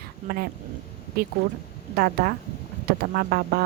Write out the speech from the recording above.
মানে পিকুর দাদা, অর্থাৎ আমার বাবা।